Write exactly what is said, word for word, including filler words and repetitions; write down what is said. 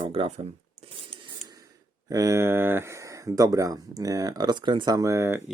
Grafem. E, dobra, e, rozkręcamy.